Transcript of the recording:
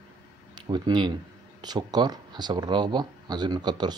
و2 سكر حسب الرغبة، عايزين نكتر.